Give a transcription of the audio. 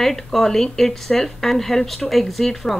Calling itself and helps to exit from.